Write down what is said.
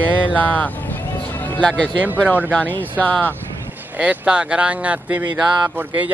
Es la que siempre organiza esta gran actividad, porque ella